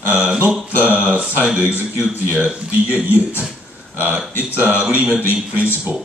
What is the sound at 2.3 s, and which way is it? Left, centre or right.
Speech, right.